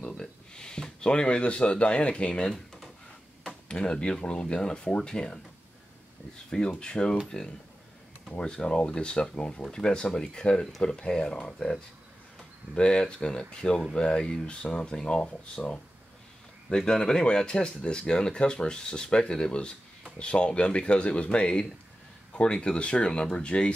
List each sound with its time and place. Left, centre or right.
0.0 s speech: centre
2.5 s drawer open or close: centre
3.6 s speech: centre
6.8 s speech: centre
12.7 s speech: left